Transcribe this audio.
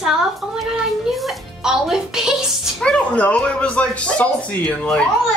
Oh my god, I knew it. Olive paste? I don't know. It was like salty and like.